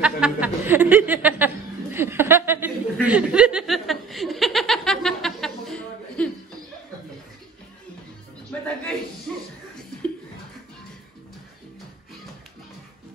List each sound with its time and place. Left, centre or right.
0.0 s chuckle: centre
9.3 s music: centre